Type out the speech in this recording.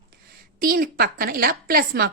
దీని పక్కన ఇలా ప్లస్ మార్క్.